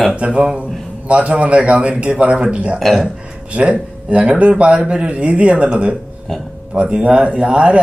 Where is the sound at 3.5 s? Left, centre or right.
Right.